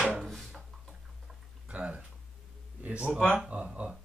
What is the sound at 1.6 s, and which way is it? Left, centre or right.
Speech, right.